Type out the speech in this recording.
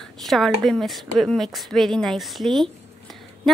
Shall be mixed very nicely.